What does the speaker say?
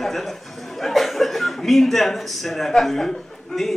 Minden szereplő.